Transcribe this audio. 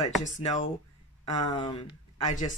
But just know, I just